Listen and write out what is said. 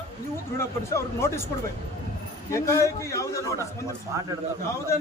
ನೀವು ದೃಢಪಡಿಸಿ ಅವ್ರಿಗೆ ನೋಟಿಸ್ ಕೊಡಬೇಕು. ಏಕಾಏಕಿ ಯಾವುದೇ ನೋಟಿಸ್, ಯಾವುದೇ.